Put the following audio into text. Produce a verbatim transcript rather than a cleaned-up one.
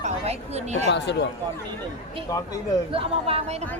เป๋าไว้คืนนี้ เพื่อความสะดวก ก่อนตีหนึ่ง คือเอามาวางไว้นะ